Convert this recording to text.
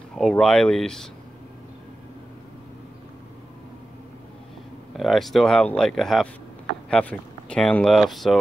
O'Reilly's. I still have like a half a can left, so.